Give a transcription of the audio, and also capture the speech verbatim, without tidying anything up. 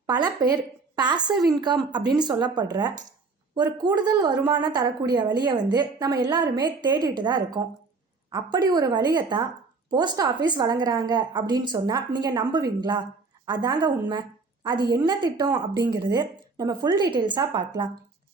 பல பேர் passive income அப்படின்னு சொல்லப்படுற ஒரு கூடுதல் வருமானம் தரக்கூடிய வழியை வந்து நம்ம எல்லாருமே தேடிட்டு தான் இருக்கோம். அப்படி ஒரு வழியை தான் போஸ்ட் ஆஃபீஸ் வழங்குறாங்க அப்படின்னு சொன்னால் நீங்கள் நம்புவீங்களா? அதாங்க உண்மை. அது என்ன திட்டம் அப்படிங்கிறது நம்ம ஃபுல் டீட்டெயில்ஸாக பார்க்கலாம்.